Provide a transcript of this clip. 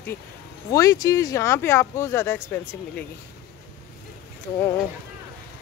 वही चीज़ यहाँ पे आपको ज़्यादा एक्सपेंसिव मिलेगी। तो।